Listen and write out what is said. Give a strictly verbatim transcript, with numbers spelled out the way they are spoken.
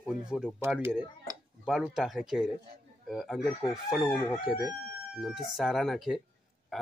Au niveau de Balu yere, Balu taxe kere, euh, anger ko fano mo ko kebe nanti sarana ke.